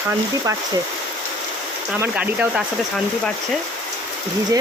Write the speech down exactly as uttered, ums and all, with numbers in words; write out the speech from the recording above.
শান্তি পাচ্ছে, আমার গাড়িটাও তার সাথে শান্তি পাচ্ছে ভিজে।